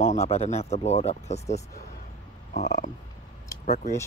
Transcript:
Blown up. I didn't have to blow it up because this recreation.